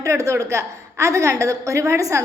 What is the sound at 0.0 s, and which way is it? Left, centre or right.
A woman's voice, right.